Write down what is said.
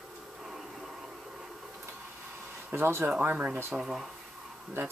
There's also armor in this level. That's